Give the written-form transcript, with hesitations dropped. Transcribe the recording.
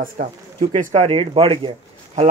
का, क्योंकि इसका रेट बढ़ गया।